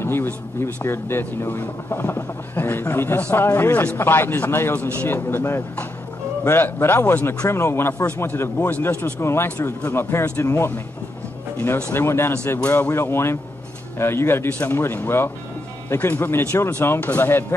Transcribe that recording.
And he was scared to death, you know. He was just biting his nails and shit. But I wasn't a criminal when I first went to the boys' industrial school in Lancaster. It was because my parents didn't want me, you know. So they went down and said, well, we don't want him. You got to do something with him. Well, they couldn't put me in a children's home because I had parents.